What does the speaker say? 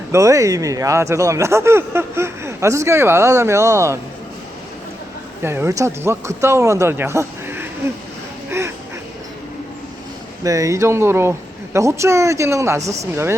너의 의미. 아, 죄송합니다. 아, 솔직하게 말하자면, 야, 열차 누가 그따위로 만들었냐? 네, 이 정도로. 호출 기능은 안 썼습니다.